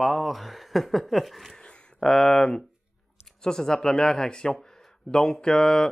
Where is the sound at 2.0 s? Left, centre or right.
Centre.